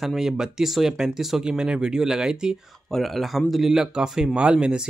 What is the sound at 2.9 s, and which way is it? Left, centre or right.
Speech, centre.